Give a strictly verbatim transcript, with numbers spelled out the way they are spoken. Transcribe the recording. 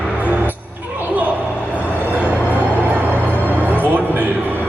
โค้ดเนม